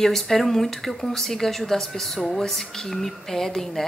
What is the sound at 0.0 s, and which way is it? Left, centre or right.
A woman's voice, centre.